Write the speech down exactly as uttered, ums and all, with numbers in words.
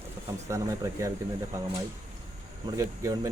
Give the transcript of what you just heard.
സംസ്ഥാനമായി പ്രഖ്യാപിക്കുന്നതിന്റെ ഭാഗമായി നമ്മുടെ ഗവൺമെൻറ്.